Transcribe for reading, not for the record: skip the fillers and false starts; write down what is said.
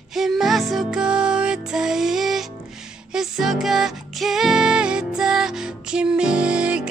今すぐいたい。いつかきっと君。